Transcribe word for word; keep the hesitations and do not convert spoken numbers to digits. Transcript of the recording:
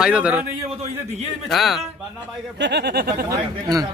इधर नहीं है वो तो इधर दिखिए। हाँ।